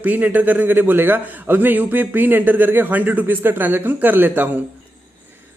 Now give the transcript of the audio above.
Pin enter करने के लिए बोलेगा। अभी मैं UPI pin enter करके 100 रुपीज का ट्रांजैक्शन कर लेता हूँ।